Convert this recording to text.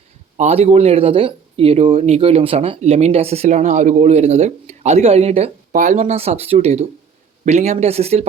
ആദ്യ ഗോൾ നേടുന്നത് ഈ ഒരു നീക്കോ വില്യംസ് ആണ്. ലമീന്റെ അസിസ്റ്റിലാണ് ആ ഒരു ഗോൾ വരുന്നത്. അത് കഴിഞ്ഞിട്ട് പാൽമറിനെ സബ്സ്റ്റിറ്റ്യൂട്ട് ചെയ്തു. ബെല്ലിംഗ്ഹാമിന്റെ അസിസ്റ്റിൽ.